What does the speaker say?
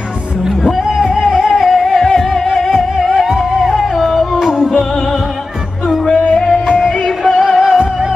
Somewhere over the rainbow.